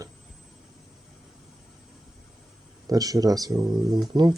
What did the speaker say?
Перший раз я увімкнув.